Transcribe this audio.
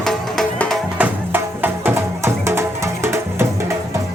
(no speech)